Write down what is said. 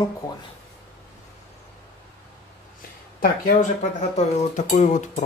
Балкон. Так, я уже подготовил вот такую вот.